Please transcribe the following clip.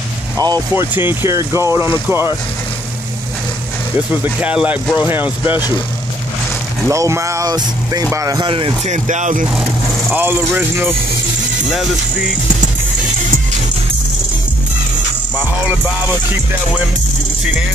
All 14 karat gold on the car. This was the Cadillac Brougham Special. Low miles, think about 110,000. All original, leather seats. My Holy Bible, keep that with me. You can see the